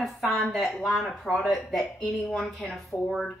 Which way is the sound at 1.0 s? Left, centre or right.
Centre.